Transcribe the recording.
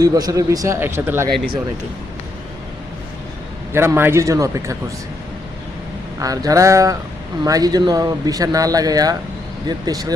2 বছরের ভিসা একসাথে লাগাই দিছে অনেকেই, যারা মাইজির জন্য অপেক্ষা করছে। আর যারা মাইজির জন্য ভিসা না লাগাইয়া 2023 সালে।